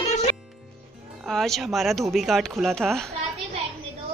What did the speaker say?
आज हमारा धोबी घाट खुला था।